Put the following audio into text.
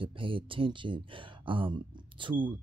To pay attention to.